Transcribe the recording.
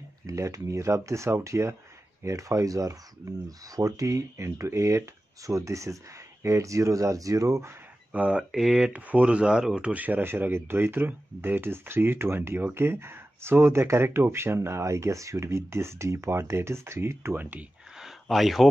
Let me rub this out here. 8 5s are 40 into 8. So this is 8 zeros are 0, 8 4s are 8 shara shara ge 2, that is 320. Okay, so the correct option, I guess, should be this D part, that is 320. I hope.